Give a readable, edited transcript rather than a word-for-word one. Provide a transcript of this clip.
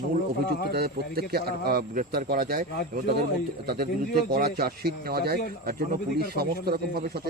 মূল অভিযুক্ত তাদের প্রত্যেককে গ্রেফতার করা যায় এবং তাদের বিরুদ্ধে কড়া চার্জশিট নেওয়া যায়। তার জন্য পুলিশ সমস্ত রকমভাবে সচেষ্ট।